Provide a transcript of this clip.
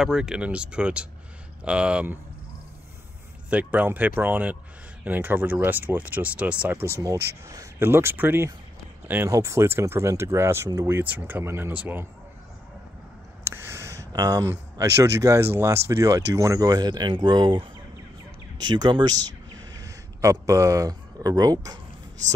Fabric and then just put thick brown paper on it and then cover the rest with just cypress mulch. It looks pretty, and hopefully it's going to prevent the grass from the weeds from coming in as well. I showed you guys in the last video, I do want to go ahead and grow cucumbers up a rope.